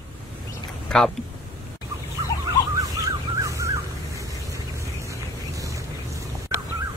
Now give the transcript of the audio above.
ครับ